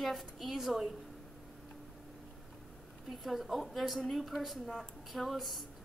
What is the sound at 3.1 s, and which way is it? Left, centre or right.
A woman's voice, centre.